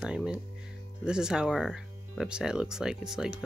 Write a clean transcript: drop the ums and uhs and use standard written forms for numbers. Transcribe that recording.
Assignment. So this is how our website looks like. It's like the